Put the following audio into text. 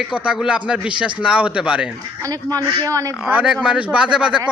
এই কথাগুলো আপনার বিশ্বাস নাও হতে পারে। অনেক মানুষে অনেক অনেক মানুষ বাজে বাজে।